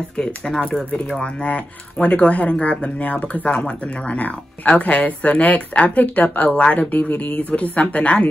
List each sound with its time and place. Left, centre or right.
0.2 s speech: centre
1.2 s speech: left